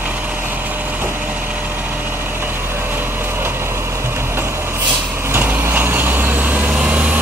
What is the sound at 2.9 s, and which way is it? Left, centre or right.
Vehicle, right.